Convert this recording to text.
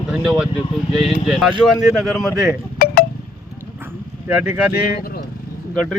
धन्यवाद देतो. जय हिंद, जय राजीव गांधी नगरमध्ये या ठिकाणी गटरी.